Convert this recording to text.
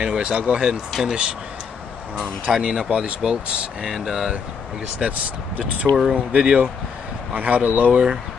Anyways, I'll go ahead and finish tightening up all these bolts, and I guess that's the tutorial video on how to lower